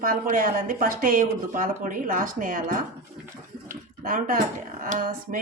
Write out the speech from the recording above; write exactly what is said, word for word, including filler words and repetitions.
పాలపొడి వేయాలండి. ఫస్ట్ వేయకూడదు పాలపొడి, లాస్ట్ వేయాలా. లేకుంటే ఆ స్మెల్.